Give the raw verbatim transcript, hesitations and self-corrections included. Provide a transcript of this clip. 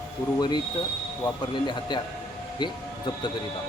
उर्वरित वापरलेले हत्यार हे जप्त करीत आहोत.